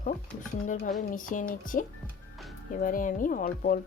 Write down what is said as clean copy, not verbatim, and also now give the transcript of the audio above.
খুব সুন্দরভাবে মিশিয়ে নিচ্ছি। এবারে আমি অল্প অল্প।